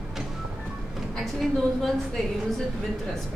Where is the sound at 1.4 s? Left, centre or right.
Centre.